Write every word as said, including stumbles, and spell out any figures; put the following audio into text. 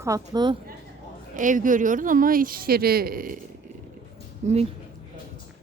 Katlı ev görüyoruz ama iş yeri mülk.